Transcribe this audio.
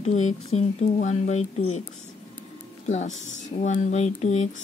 2x into 1 by 2x plus 1 by 2x.